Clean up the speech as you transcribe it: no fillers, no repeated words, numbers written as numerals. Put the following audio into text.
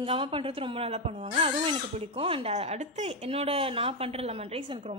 எங்கள் அம்மா பண்ணுறது ரொம்ப நல்லா பண்ணுவாங்க, அதுவும் எனக்கு பிடிக்கும். அண்ட் அடுத்து என்னோட நான் பண்ணுற லெமன் ரைஸ் எனக்கு ரொம்ப.